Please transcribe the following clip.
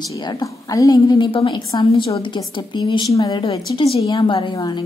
ചെയ്യുക കേട്ടോ. അല്ലെങ്കിൽ ഇനിയിപ്പം എക്സാമിന് ചോദിക്കുക, step deviation method വെച്ചിട്ട് ചെയ്യാൻ പറയുവാണെങ്കിൽ.